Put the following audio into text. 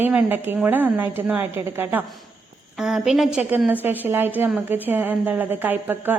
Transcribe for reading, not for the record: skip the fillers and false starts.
വെണ്ടയ്ക്കയും കൂടെ നന്നായിട്ടൊന്ന് വഴറ്റിയെടുക്കാം കേട്ടോ. പിന്നെ ഉച്ചക്ക് ഇന്ന് സ്പെഷ്യലായിട്ട് നമുക്ക് എന്താ ഉള്ളത്, കയ്പ്പക്ക.